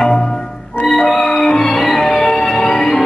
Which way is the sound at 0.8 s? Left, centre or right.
Centre.